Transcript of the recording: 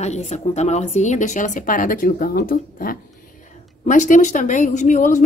Essa conta maiorzinha, deixei ela separada aqui no canto, tá? Mas temos também os miolos.